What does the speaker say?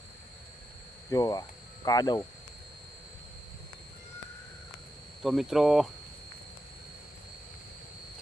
જોવા કાદવ. તો મિત્રો.